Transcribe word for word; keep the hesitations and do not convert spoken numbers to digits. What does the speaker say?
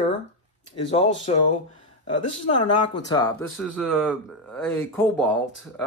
Here is also, uh, this is not an Aquatop, this is a, a Cobalt.